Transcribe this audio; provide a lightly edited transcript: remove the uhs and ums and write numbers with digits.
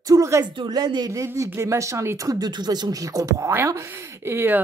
Tout le reste de l'année, les ligues, les machins, les trucs, de toute façon, j'y comprends rien. Et